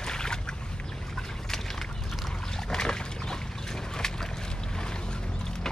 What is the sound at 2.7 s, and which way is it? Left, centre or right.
Boat, centre.